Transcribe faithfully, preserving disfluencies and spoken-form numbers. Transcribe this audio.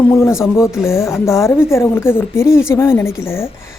மூழ்கின சம்பவத்தில் அந்த அரபிக்காரவங்களுக்கு அது ஒரு பெரிய விஷயமாவே நினைக்கல.